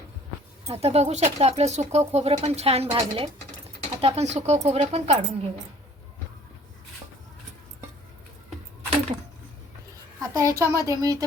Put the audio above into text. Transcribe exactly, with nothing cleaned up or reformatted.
आता बघू शकता, आपलं सुकं खोबरं पण छान भाजले. आता आपण सुकं खोबरं पण काढून घेऊया. आता ह्याच्यामध्ये मी इथे.